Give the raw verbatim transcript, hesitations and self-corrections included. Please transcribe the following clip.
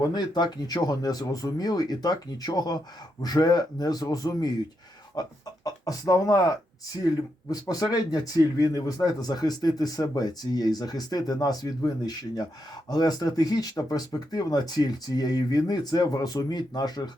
Вони так нічого не зрозуміли і так нічого вже не зрозуміють. А- а- Основна ціль, безпосередня ціль війни, ви знаєте, захистити себе цієї, захистити нас від винищення. Але стратегічна перспективна ціль цієї війни — це вразуміть наших.